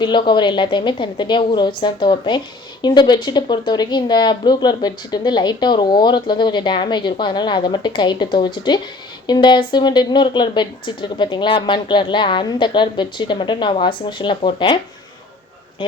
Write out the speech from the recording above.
Pillow cover எல்லாத்தையுமே தனித்தனியாக ஊற வச்சு தான் துவைப்பேன். இந்த பெட்ஷீட்டை பொறுத்த வரைக்கும் இந்த blue colour bedsheet வந்து லைட்டாக ஒரு ஓரத்தில் வந்து கொஞ்சம் டேமேஜ் இருக்கும். அதனால் நான் அதை மட்டும் கைட்டு துவைச்சிட்டு இந்த சிமெண்ட் இன்னொரு கலர் பெட்ஷீட் இருக்குது பார்த்தீங்களா, மண் கலரில், அந்த கலர் பெட்ஷீட்டை மட்டும் நான் வாஷிங் மிஷினில் போட்டேன்.